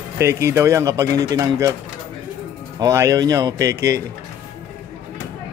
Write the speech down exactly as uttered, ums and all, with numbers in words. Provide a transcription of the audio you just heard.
Peki daw yan kapag hindi tinanggap. O ayaw nyo, peke.